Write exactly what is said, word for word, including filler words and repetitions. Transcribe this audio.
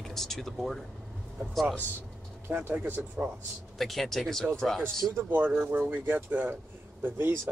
Us to the border? Across. Can't take us across. They can't take us across. They'll Take us to the border where we get the, the visa.